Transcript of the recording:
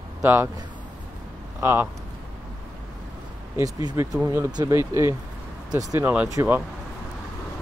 Tak a nejspíš by k tomu měly přibýt i testy na léčiva.